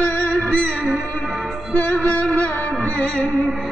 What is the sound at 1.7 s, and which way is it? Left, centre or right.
Music, left.